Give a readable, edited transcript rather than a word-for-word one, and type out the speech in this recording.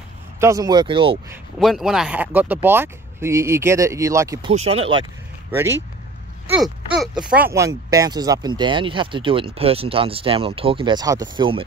Doesn't work at all. When I got the bike, you get it, you push on it, like, ready? The front one bounces up and down. You'd have to do it in person to understand what I'm talking about. It's hard to film it.